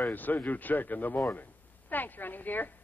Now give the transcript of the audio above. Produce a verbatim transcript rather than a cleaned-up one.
I send you check in the morning. Thanks, Running Deer.